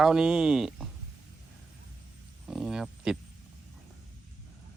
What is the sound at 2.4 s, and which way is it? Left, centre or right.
Speech, centre.